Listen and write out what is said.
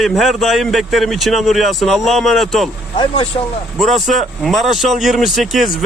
Her daim beklerim, içine nur yağsın. Allah'a emanet ol. Ay maşallah. Burası Maraşal 28.